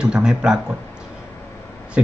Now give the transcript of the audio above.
ถูกทำให้ปรากฏ